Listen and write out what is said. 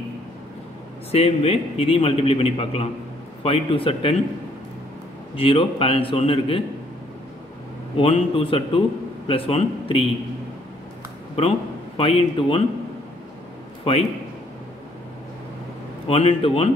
Same way இதையும் multiply பண்ணி பார்க்கலாம். 5 2 are 10, 0, balance 1 இருக்குது. 1 2 are 2 plus 1 3. அப்புறம் 5 into 1 5, 1 into 1.